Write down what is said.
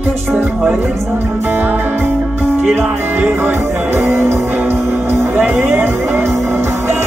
Testem, ha érzem, hogy fáj, királynő vagy te én, de én.